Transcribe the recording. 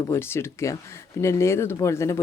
പൊരിച്ചെടുക്കുക. പിന്നെ എല്ലേതും ഇതുപോലെ തന്നെ.